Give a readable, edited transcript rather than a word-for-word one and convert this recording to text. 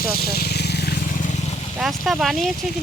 চষা রাস্তা বানিয়েছে।